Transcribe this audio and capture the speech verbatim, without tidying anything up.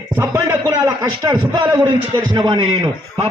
సబ్బండ కులాల కష్ట సుఖాల గురించి తెలిసిన వాడిని నేను.